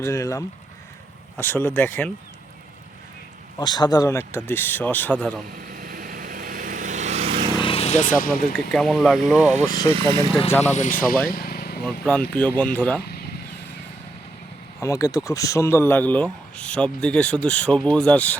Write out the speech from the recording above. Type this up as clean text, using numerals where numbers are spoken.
নিলাম। আসলে দেখেন, অসাধারণ একটা দৃশ্য, অসাধারণ। ঠিক আছে, আপনাদেরকে কেমন লাগলো অবশ্যই কমেন্টে জানাবেন সবাই, আমার প্রাণপ্রিয় বন্ধুরা। আমাকে তো খুব সুন্দর লাগলো, সব দিকে শুধু সবুজ আর।